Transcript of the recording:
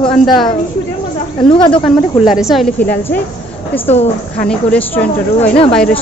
अन्त लुगा दोकान मात्रै खुल्ला रहेछ अहिले फिलहाल चाहिँ। त्यस्तो खानेको रेस्टुरेन्टहरू होइन, बाहिर।